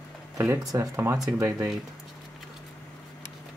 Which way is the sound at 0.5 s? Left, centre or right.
Right.